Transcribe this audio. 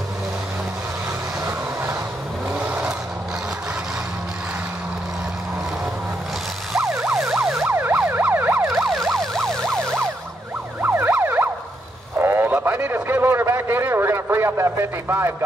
Hold up. I need a skid loader back in here. We're going to free up that 55.